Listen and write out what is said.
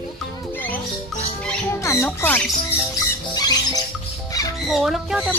ให้อาหารนกก่อน โหนกแก้วเต็ม